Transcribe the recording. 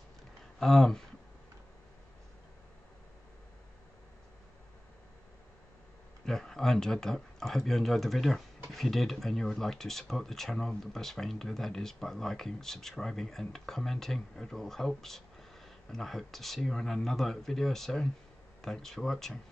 Yeah, I enjoyed that. I hope you enjoyed the video. If you did and you would like to support the channel, the best way you can do that is by liking, subscribing and commenting. It all helps. And I hope to see you in another video soon. Thanks for watching.